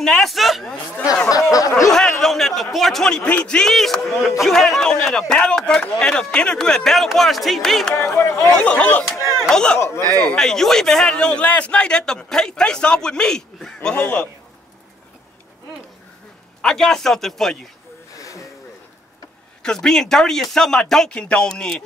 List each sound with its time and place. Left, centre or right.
0.0 s speech: centre
1.3 s a sound: left
1.9 s a man's voice: centre
7.9 s speech: left
8.5 s a man's voice: centre
9.8 s speech: left
10.0 s speech: right
10.3 s a man's voice: centre
13.9 s speech: left
16.6 s a man's voice: centre
18.1 s a sound: left
19.6 s a man's voice: centre